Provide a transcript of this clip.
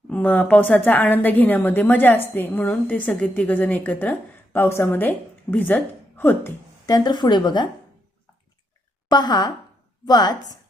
पावसाचा आनंद घेण्यामध्ये मजा असते, म्हणून ते सगळे तिघजण एकत्र पावसामध्ये भिजत होते. त्यानंतर पुढे बघा, पहा, वाच.